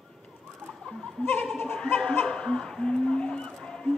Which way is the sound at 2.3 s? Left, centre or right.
Centre.